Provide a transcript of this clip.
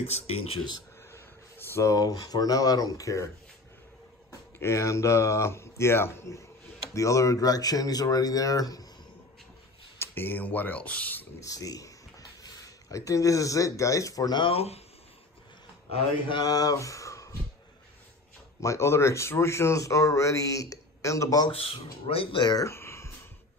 6 inches. So for now, I don't care. And yeah, the other drag chain is already there. And what else? Let me see. I think this is it, guys. For now, I have my other extrusions already in the box right there.